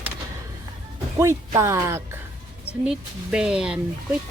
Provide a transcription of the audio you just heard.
กล้วยตาก ชนิดแบนกล้วย